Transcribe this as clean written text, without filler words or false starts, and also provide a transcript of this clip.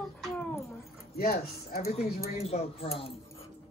Chrome. Yes, everything's rainbow chrome.